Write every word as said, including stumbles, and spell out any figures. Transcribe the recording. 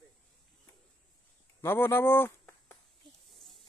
নামো নামো।